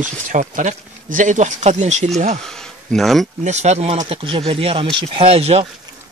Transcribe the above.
يفتحوا الطريق. زائد واحد القضية نشير لها. نعم. الناس في هذه المناطق الجبلية راه ماشي في حاجة.